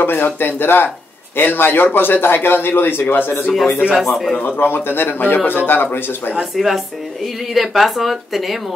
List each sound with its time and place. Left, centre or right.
0.0 s a man's voice: left
3.9 s speech: centre
4.4 s a man's voice: left
6.5 s speech: centre